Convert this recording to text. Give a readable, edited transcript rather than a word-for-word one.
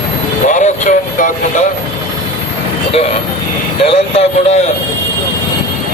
వారోత్సవం కాకుండా ఒక నెలంతా కూడా.